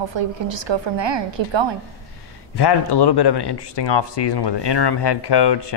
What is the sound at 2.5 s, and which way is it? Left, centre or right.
A man's voice, left.